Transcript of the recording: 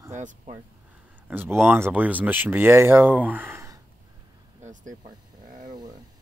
That's the park. This belongs, I believe, is Mission Viejo. That's state park right over there.